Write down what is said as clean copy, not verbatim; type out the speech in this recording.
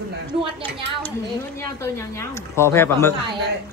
ໜວດຍາວໆ ຫັ້ນເດ້ ໜວດຍາວ ໂຕຍາວໆ ພໍ່ແພ້ປາໝຶກ.